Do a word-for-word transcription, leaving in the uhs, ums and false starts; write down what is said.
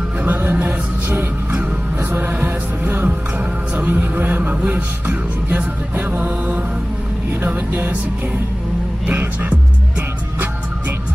That my little nasty chick. That's what I asked for him. Told me he grant my wish. You dance with the devil, you never dance again. Dance, dance, dance.